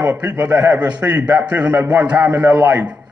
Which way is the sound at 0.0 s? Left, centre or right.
Right.